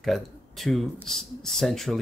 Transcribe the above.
Got two centrally